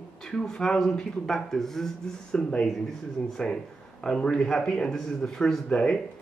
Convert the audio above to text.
2,000 people back this. This is amazing. This is insane. I'm really happy, and this is the first day.